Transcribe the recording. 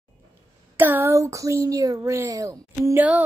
Go clean your room. No.